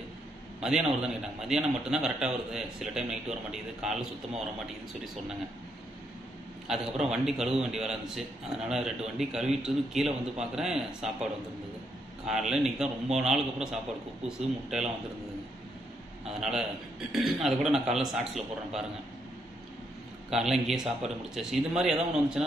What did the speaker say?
மதியானம் வருதான்னு கேட்டாங்க. மதியானம் மட்டும்தான் கரெக்டாக வருது, சில டைம் நைட்டு வர மாட்டேங்குது, காலைல சுத்தமாக வர மாட்டேங்குதுன்னு சொல்லி சொன்னாங்க. அதுக்கப்புறம் வண்டி கழுவ வேண்டிய வேலை இருந்துச்சு. அதனால் 2 வண்டி கழுவிட்டு இருந்து கீழே வந்து பார்க்குறேன், சாப்பாடு வந்துருந்தது. காலைல இன்றைக்கி தான் ரொம்ப நாளுக்கு அப்புறம் சாப்பாடு, குப்பூசு முட்டையெல்லாம் வந்துருந்ததுங்க. அதனால் அதை கூட நான் காலைல ஷார்ட்ஸில் போடுறேன் பாருங்கள். காலைல இங்கேயே சாப்பாடு முடிச்சாச்சு. இது மாதிரி ஏதாவது ஒன்று வந்துச்சுன்னா.